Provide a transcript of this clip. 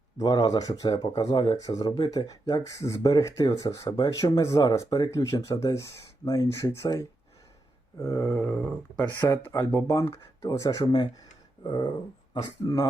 Два рази, щоб це я показав, як це зробити, як зберегти оце все. Бо якщо ми зараз переключимося десь на інший цей пресет або банк, то оце, що ми на